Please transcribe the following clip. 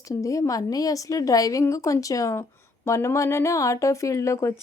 మా అన్నయ్య అసలు డ్రైవింగ్ కొంచెం మొన్న మొన్ననే ఆటో ఫీల్డ్లోకి.